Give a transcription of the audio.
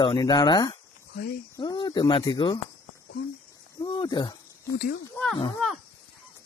हो नि डाँडा। खै? ओ त्यो माथिको। कुन? ओ त्यो। उ त्यो।